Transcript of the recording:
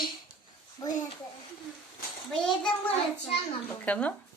Boyadım. Boyadım burası. Bakalım.